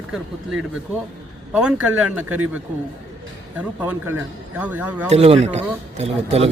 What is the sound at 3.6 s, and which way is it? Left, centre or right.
A man's voice, centre.